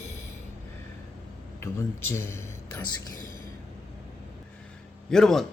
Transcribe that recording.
두 번째 5개. 여러분.